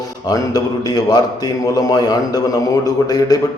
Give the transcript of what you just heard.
ஆண்டவருடைய வார்த்தையின் மூலமாய் ஆண்டவர் நம்மோடு கூட இடைப்பட்டு.